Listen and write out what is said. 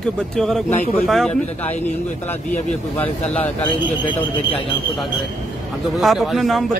के बच्चे वगैरह को उनको बताया आपने? अभी तक आए नहीं, उनको इतला दी अभी कोई वारिस अल्लाह करे उनके बेटा और बेटी आ जाए, खुदा करे। हम तो आप अपना नाम।